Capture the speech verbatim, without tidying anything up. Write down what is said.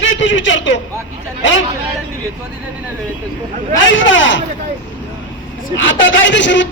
तूच विचारतो हा? नाहीच ना. आता कायदेशीर.